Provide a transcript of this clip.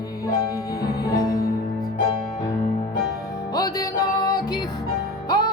Одиноких.